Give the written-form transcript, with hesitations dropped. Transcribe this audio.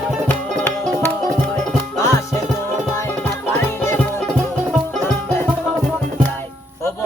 হয়। পাশে তোমায় না পাইলে বন্ধু, মন যেন মন যায়। ও।